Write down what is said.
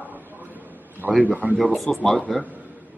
رهيبة. خلينا نجرب الصوص مالتها.